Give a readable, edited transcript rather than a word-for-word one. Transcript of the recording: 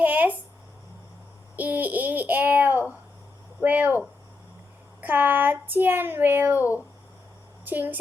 HEEL เวล คาเทียนเวล ชิง